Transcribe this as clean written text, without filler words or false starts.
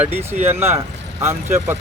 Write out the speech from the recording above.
RDC यांना आमच्या.